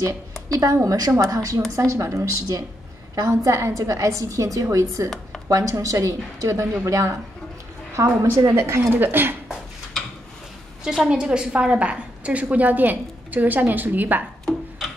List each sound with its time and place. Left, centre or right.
0.5 s a woman's voice: right
11.1 s a woman's voice: centre